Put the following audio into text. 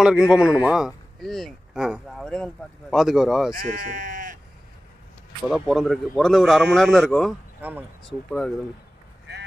ஓனருக்கு இன்ஃபார்ம் பண்ணணுமா? இல்லைங்க. ஆ. அவரே வந்து பார்த்துக்குவாரு. பார்த்துக்கோரா? சரி சரி. இப்போ தான் பிறந்திருக்கு. பிறந்த ஒரு அரை மணி நேரம் தான் இருக்கும். ஆமாங்க. சூப்பராக இருக்குது தம்பி.